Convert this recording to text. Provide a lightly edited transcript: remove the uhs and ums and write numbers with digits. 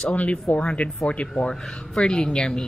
Only 444 per linear meter.